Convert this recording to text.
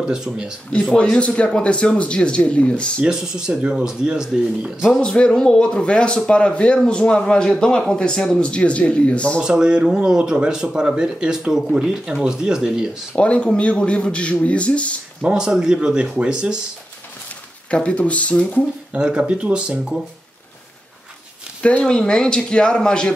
De su E foi isso que aconteceu nos dias de Elias. Y eso sucedió en los días de Elías. Vamos ver um ou outro verso para vermos um Armagedão acontecendo nos dias de Elias. Vamos a leer uno u otro verso para ver esto ocurrir en los días de Elías. Olhem comigo o livro de Juízes, Vamos al libro de Jueces, capítulo 5. En el capítulo 5. Tenham em mente que Armagedão